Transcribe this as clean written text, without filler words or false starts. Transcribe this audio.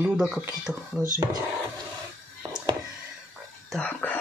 Блюда какие-то ложить. Так.